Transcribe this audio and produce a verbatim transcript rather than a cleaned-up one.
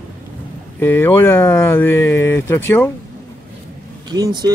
Eh, hora de extracción. quince.